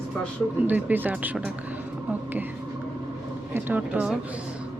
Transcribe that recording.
দুই পিস 800 টাকা। ওকে, এটাও টপস।